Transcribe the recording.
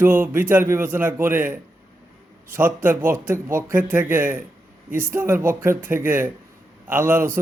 একটু বিচার বিবেচনা করে সত্যের পক্ষের থেকে, ইসলামের পক্ষের থেকে, আল্লাহ রসুল।